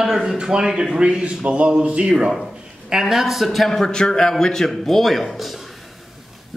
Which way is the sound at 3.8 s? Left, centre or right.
Centre.